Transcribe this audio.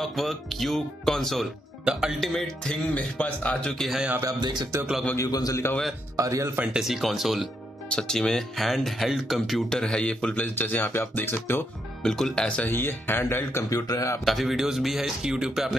Clockwork U console, the ultimate thing मेरे पास आ चुकी है। यहाँ पे आप देख सकते हो clockwork you console लिखा हुआ है, real fantasy console. सच्ची में hand held computer है ये फुल फ्लेज, जैसे यहाँ पे आप देख सकते हो बिल्कुल ऐसा ही ये hand held computer है। आप काफी वीडियोस भी है इसकी यूट्यूब पे, आपने।